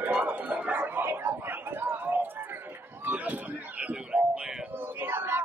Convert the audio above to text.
Yeah, that dude ain't playing.